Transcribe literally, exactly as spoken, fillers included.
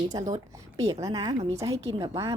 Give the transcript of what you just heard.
จะลดเปียกแล้วนะหมามีจะให้กินแบบว่า